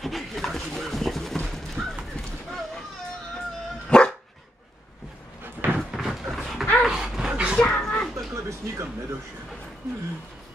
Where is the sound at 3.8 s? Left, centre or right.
Centre.